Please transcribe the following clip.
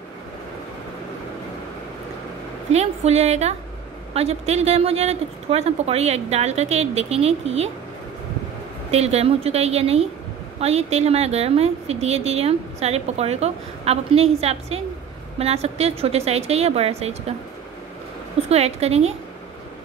Flame full रहेगा और जब तेल गर्म हो जाएगा तो थोड़ा सा पकौड़ी डाल करके देखेंगे कि ये तेल गर्म हो चुका है या नहीं। और ये तेल हमारा गर्म है। फिर धीरे धीरे हम सारे पकौड़े को आप अपने हिसाब से बना सकते हो, छोटे साइज का या बड़ा साइज का, उसको ऐड करेंगे।